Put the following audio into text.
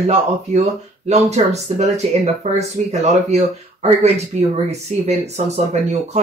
A lot of you, long-term stability in the first week. A lot of you are going to be receiving some sort of a new